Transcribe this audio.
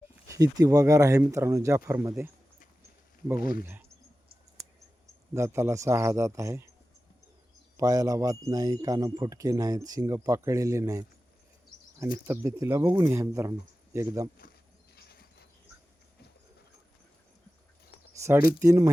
ही ती वगार आहे मित्रांनो जाफरमध्ये, बघून घ्या. दाताला 6 दात आहे, पायाला वात नाही, कानं फुटके नाहीत, शिंग पाकळलेले नाहीत आणि तब्येतीला बघून घ्या मित्रांनो एकदम. 3.5.